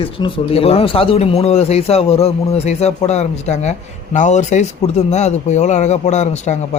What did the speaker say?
சொல்லி எப்பவுமே சாத்துக்குடி 3 வகை சைஸாக வரும். 3 வகை சைஸாக போட ஆரம்பிச்சிட்டாங்க. நான் ஒரு சைஸ் கொடுத்துருந்தேன், அது இப்போ எவ்வளோ அழகாக போட ஆரம்பிச்சிட்டாங்க.